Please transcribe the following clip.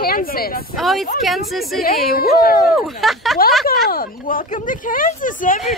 Kansas. Oh, it's Kansas City. Yeah. Woo! Welcome! Welcome to Kansas, everybody.